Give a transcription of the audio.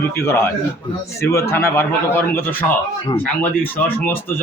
বিক্রি করা হয়। শ্রীপুর থানা ভারপ্রাপ্ত কর্মকর্তা সহ সাংবাদিক সহ সমস্ত।